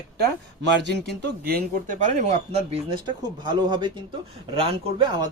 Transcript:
একটা মার্জিন কিন্তু গেইন করতে পারেন এবং আপনার বিজনেসটা খুব ভালোভাবে কিন্তু রান করবে। আমাদের।